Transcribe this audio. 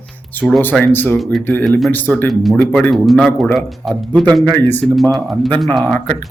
Pseudo science వీటి elements తోటి ముడిపడి ఉన్నా కూడా అద్భుతంగా ఈ సినిమా అందరిని.